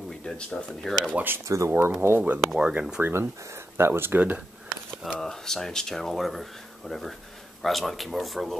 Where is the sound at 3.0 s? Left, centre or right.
Right.